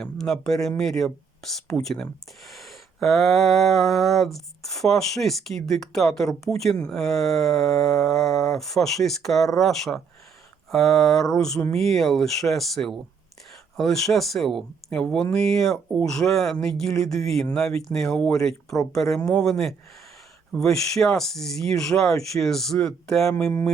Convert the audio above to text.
На перемир'я з Путіним. Фашистський диктатор Путін, фашистська Раша розуміє лише силу. Лише силу. Вони уже неділі дві навіть не говорять про перемовини, весь час з'їжджаючи з теми.